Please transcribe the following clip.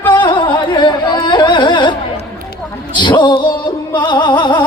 바에 정말.